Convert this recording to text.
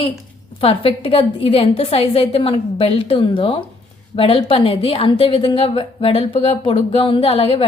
పర్ఫెక్ట్గా ఇది ఎంత సైజ్ అయితే మనకు బెల్ట్ ఉందో వెడల్పు అనేది అంతే విధంగా వెడల్పుగా పొడుగ్గా ఉంది. అలాగే.